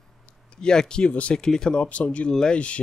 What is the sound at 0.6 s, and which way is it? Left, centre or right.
Speech, centre.